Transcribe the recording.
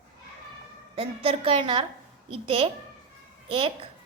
नंतर करणार इथे एक.